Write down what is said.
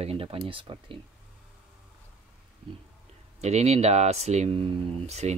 Bagian depannya seperti ini. Jadi ini ndak slim.